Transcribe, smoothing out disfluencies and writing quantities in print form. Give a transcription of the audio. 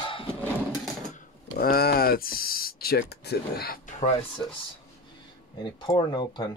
Let's check the prices. Any porn open?